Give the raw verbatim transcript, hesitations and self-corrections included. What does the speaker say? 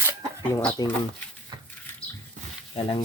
Yung ating kailangan.